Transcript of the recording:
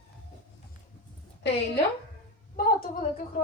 Тейлю. Багато великих.